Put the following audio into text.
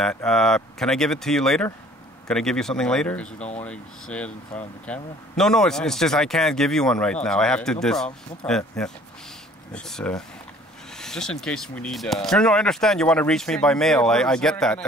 That. Can I give it to you later? Can I give you something later? Because you don't want to say it in front of the camera? No, it's just I can't give you one right now. I have to. No problem. No problem. Yeah. It's just in case we need. No, I understand you want to reach me by mail. I get that.